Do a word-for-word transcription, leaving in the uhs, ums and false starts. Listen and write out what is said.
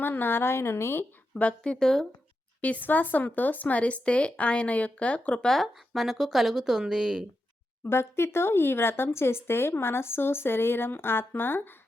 నారాయణుని భక్తితో విశ్వాసంతో స్మరిస్తే ఆయన యొక్క కృప మనకు కలుగుతుంది. భక్తితో ఈ వ్రతం చేస్తే మనస్సు, శరీరం, ఆత్మ.